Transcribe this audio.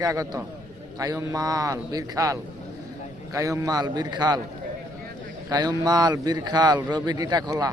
আগত কায়ুম মাল বীরখাল, কায়ুম মাল বীরখাল, কায়ুম মাল বীরখাল, রবি ডিটা খোলা।